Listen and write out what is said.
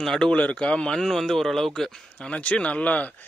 நடுவில் இருக்கா மண் வந்து ஓரளவுக்கு அணைச்சி நல்லா.